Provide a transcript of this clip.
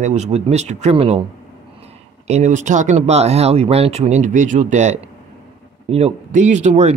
It was with Mr. Criminal, and it was talking about how he ran into an individual that, you know, they used the word